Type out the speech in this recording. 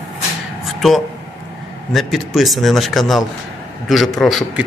Хто не підписаний на наш канал, дуже прошу.